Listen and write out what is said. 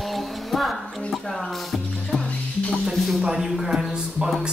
Vamos lá? Poita. Puta que o pariu, Carlos. Olha o que